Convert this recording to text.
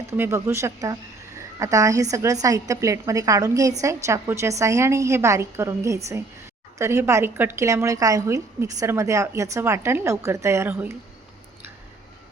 तुम्ही बघू शकता. आता हे सगळं साहित्य प्लेटमध्ये काढून घ्यायचं आहे. चाकूच्या साह्याने हे बारीक करून घ्यायचं आहे. तर हे बारीक कट केल्यामुळे काय होईल, मिक्सरमध्ये याचं वाटण लवकर तयार होईल.